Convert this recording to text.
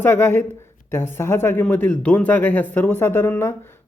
जागा आहेत. त्या 6 जागेमधील 2 जागा ह्या सर्वसाधारणना.